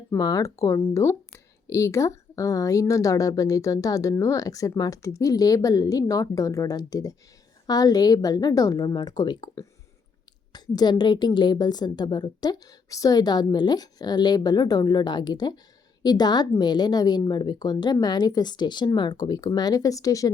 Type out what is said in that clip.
ಮಾಡಿಕೊಂಡು ಈಗ ಇನ್ನೊಂದು ಆರ್ಡರ್ ಬಂದಿತ್ತು ಅಂತ ಅದನ್ನು ಅಕ್ಸೆಪ್ಟ್ ಮಾಡ್ತಿದ್ವಿ. ಲೇಬಲಲ್ಲಿ not download ಅಂತಿದೆ, ಆ ಲೇಬಲ್ನ ಡೌನ್ಲೋಡ್ ಮಾಡ್ಕೋಬೇಕು. ಜನ್ರೇಟಿಂಗ್ ಲೇಬಲ್ಸ್ ಅಂತ ಬರುತ್ತೆ. ಸೊ ಇದಾದಮೇಲೆ ಲೇಬಲು ಡೌನ್ಲೋಡ್ ಆಗಿದೆ. ಇದಾದಮೇಲೆ ನಾವೇನು ಮಾಡಬೇಕು ಅಂದರೆ ಮ್ಯಾನಿಫೆಸ್ಟೇಷನ್ ಮಾಡ್ಕೋಬೇಕು. ಮ್ಯಾನಿಫೆಸ್ಟೇಷನ್.